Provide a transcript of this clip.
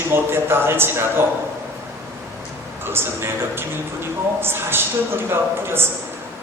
못했다 할지라도 그것은 내 느낌일 뿐이고 사실은 우리가 뿌렸습니다.